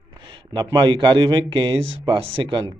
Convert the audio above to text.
N ap mare 95 pa 54.